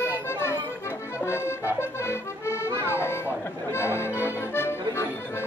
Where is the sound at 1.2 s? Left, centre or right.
Left.